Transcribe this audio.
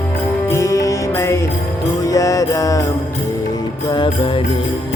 தீமை துயரம் தேய்ப்பவனே.